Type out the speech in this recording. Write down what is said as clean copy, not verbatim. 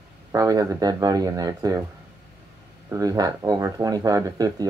Probably has a dead buddy in there too. We had over 25 to 50